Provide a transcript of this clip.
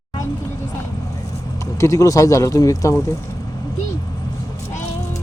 3 किलोची साईज. किती kilo size झाल्यावर तुम्ही विकता मग ते? किती?